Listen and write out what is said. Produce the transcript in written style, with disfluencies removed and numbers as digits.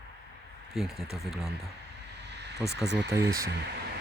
Pięknie to wygląda. Polska złota jesień.